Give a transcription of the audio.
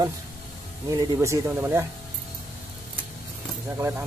Ini lidi besi teman-teman ya. Bisa kalian.